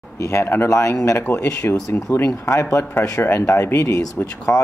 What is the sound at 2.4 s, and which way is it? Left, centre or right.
Speech, left.